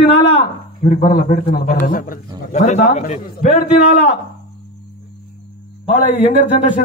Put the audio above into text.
ನಾಲ ಇವ್ರಿಗೆ ಬರಲ್ಲ, ಬೇಡ್ತೀನಲ್ಲ, ಬರಲ್ಲ, ಬರುತ್ತಾ? ಬೇಡ್ತೀನಲ್ಲ. ಬಹಳ ಯಂಗರ್ ಜನರೇಷನ್.